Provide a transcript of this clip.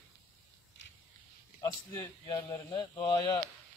Asli yerlerine, doğaya.